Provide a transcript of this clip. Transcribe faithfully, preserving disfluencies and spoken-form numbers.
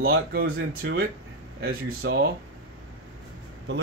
A lot goes into it, as you saw.